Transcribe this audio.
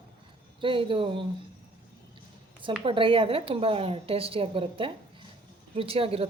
ಇದು ಸ್ವಲ್ಪ ಡ್ರೈ ಆದರೆ ತುಂಬ ಟೇಸ್ಟಿಯಾಗಿ ಬರುತ್ತೆ, ರುಚಿಯಾಗಿರುತ್ತೆ.